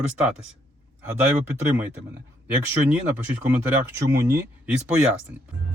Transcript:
Користатися. Гадаю, ви підтримаєте мене. Якщо ні, напишіть в коментарях, чому ні, і з поясненням.